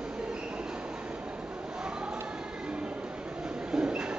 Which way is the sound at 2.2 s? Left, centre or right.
Centre.